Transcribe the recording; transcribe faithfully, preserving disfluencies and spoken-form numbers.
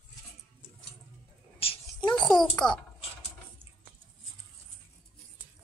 No خوكا.